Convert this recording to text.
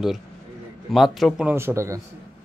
মাত্র 1500 টাকা।